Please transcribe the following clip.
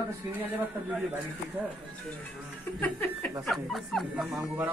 Senior लेबा तब video भागी, ठीक है? बस ठीक। हम गुब्बारा।